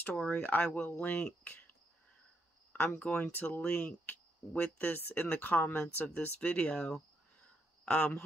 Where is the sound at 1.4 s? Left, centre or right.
Left.